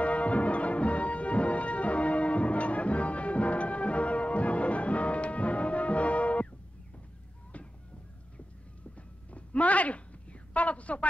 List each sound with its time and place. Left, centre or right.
0.0 s music: left
7.5 s music: left
8.9 s a sound: left